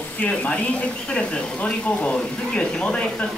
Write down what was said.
特急マリンエクスプレス踊り子号伊豆急下田行きとして。